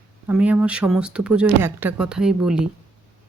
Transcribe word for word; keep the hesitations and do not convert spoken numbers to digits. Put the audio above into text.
আমি আমার সমস্ত পুজোয় একটা কথাই বলি।